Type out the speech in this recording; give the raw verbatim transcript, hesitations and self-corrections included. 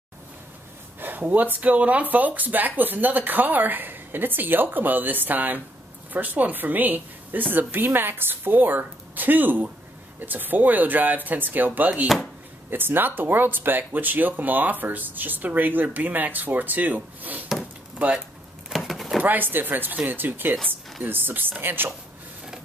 What's going on, folks? Back with another car, and it's a Yokomo this time. First one for me. This is a B MAX four two. It's a four-wheel drive ten scale buggy. It's not the world spec, which Yokomo offers. It's just the regular B MAX four two. But the price difference between the two kits is substantial.